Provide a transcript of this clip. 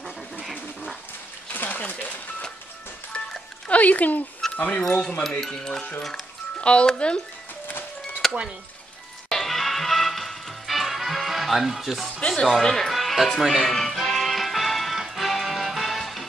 She's not going to do it. Oh, you can. How many rolls am I making, Alicia? All of them. 20. I'm just Spin the Star. Spinner. That's my name.